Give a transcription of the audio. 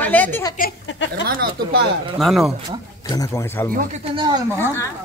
Hermano, tú pagas. Mano, ¿qué onda con esa alma? ¿Y vos qué tenés, alma?